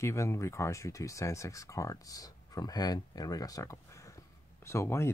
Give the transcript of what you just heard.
Given requires you to send 6 cards from hand and Regicycle. So what he